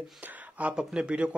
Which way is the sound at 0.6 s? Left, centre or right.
Centre.